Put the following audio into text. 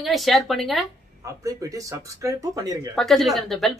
Share பண்ணுங்க, அப்படியே போயிட்டு சப்ஸ்கிரைப்பும் பண்ணிருங்க. பக்கத்துல இருக்கிற அந்த பெல்.